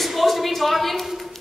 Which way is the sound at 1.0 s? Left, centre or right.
Centre.